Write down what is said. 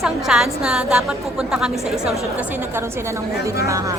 Isang chance na dapat pupunta kami sa isang shoot kasi nagkaroon sila ng movie ni Maja.